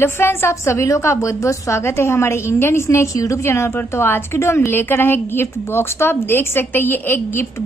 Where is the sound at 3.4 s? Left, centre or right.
Left.